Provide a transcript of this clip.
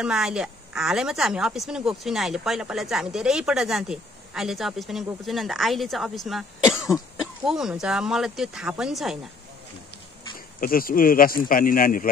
अहिले हालैमा चाहिँ हामी अफिस पनि गएको छुइनँ। अहिले पहिला पहिला चाहिँ हामी धेरैपल्ट जान्थेँ, अहिले चाहिँ अफिस पनि गएको छुइनँ। अन्त अहिले चाहिँ अफिसमा को हुनुहुन्छ मलाई त्यो थाहा पनि छैन। उयो रासन पानी नानीहरूलाई।